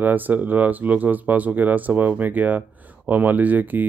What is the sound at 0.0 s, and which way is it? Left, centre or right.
Speech, right.